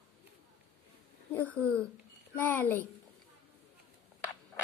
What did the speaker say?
นี่คือแร่เหล็ก